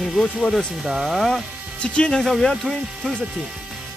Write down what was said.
그리고 추가되었습니다. 치킨 장사를 위한 토이 세팅.